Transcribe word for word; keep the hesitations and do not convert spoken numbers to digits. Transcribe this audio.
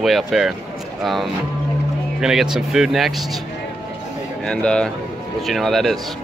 Way up there. Um, we're gonna get some food next, and uh, we'll let you know how that is.